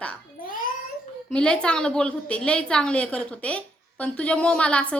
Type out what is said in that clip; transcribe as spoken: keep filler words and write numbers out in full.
मी लय चांगलं बोलत होते, लय चांगले हे करत होते, पण तुझ्यामुळं मला असं.